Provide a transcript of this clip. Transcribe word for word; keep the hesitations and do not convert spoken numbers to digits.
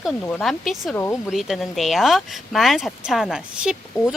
노란빛으로 물이 드는데요. 만 사천 원, 십오.